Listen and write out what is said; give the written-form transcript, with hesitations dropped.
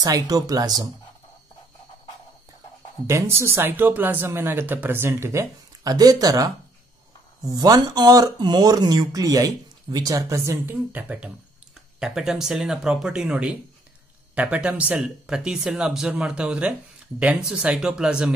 Cytoplasm, dense cytoplasm ಏನಾಗುತ್ತೆ? Present ಇದೆ. ಅದೇ ತರ one or more nuclei which are present in tapetum. Tapetum ಸೆಲ್ಲಿನ property ನೋಡಿ. ಟೆಪೆಟಮ್ ಸೆಲ್, ಪ್ರತಿ ಸೆಲ್ನ ಅಬ್ಸರ್ವ್ ಮಾಡ್ತಾ ಹೋದ್ರೆ ಡೆನ್ಸ್ ಸೈಟೋಪ್ಲಾಸಮ್.